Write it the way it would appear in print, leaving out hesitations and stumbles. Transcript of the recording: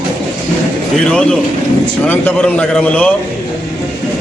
ఈరోజు అనంతపురం నగరంలో.